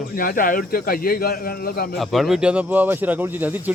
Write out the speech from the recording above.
ഞാൻ ചായ കുടിച്ച കയ്യ കഴുകാനുള്ള സമയം. അപ്പോൾ വീട്ടിൽ വന്നപ്പോൾ ബഷീറൊക്കെ വിളിച്ചിട്ട് ഞാൻ തിരിച്ചു.